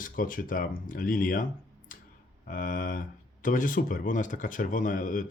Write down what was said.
Skoczy ta lilia. To będzie super, bo ona jest taka czerwona.